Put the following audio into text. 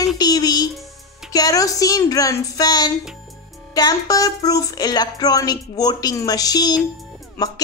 TV, kerosene run fan, tamper proof electronic voting machine.